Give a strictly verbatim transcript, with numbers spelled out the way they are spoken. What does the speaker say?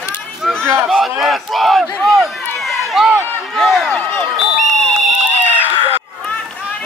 Good job, Run, run, run! Run! Run! Yeah!